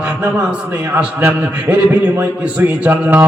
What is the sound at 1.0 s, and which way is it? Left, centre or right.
A man's voice, centre.